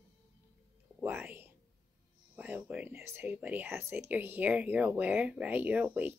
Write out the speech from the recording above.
Why? Why awareness? Everybody has it. You're here, you're aware, right? You're awake.